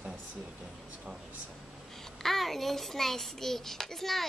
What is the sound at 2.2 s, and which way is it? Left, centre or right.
A child's voice, centre.